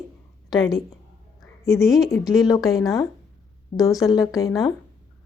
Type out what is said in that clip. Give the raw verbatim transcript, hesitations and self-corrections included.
Ready. ఇది ఇడ్లీలోకైనా దోశల్లోకైనా.